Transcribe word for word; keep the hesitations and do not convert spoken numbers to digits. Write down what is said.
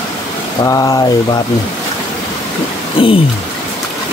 ไปบาทนี้